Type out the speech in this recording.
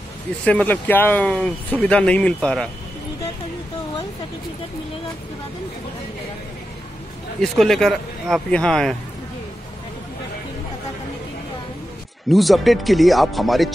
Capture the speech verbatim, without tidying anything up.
इससे मतलब क्या सुविधा नहीं मिल पा रहा? सुविधा तभी तो वही सर्टिफिकेट मिलेगा, उसके बाद ही सुविधा मिलेगा। इसको लेकर आप यहाँ आए हैं? जी, सर्टिफिकेट के लिए पता करने के लिए आए हैं। न्यूज अपडेट के लिए आप हमारे।